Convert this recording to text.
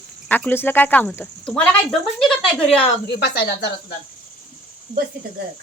अकलूजला काय काम होतं? तुम्हाला काही दमच निघत नाही घरी बसायला जरा सुद्धा. बस तिथं.